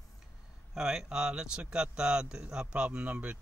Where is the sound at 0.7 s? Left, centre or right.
Centre.